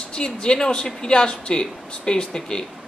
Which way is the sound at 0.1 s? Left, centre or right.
Left.